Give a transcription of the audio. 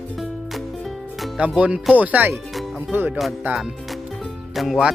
ตำบลโพไซอำเภอดอนตาล จังหวัด